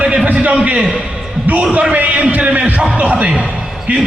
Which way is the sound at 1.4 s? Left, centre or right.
Right.